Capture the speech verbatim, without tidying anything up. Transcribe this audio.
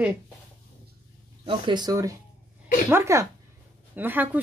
Okay, sorry. Marka maxaa ku.